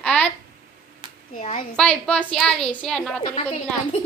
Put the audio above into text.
At Si Alice. 5 po si Alice. Yan, nakatalikod na.